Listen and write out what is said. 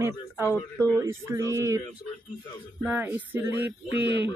Auto sleep. Na sleepy.